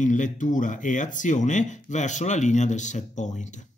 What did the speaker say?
In lettura e azione verso la linea del set point.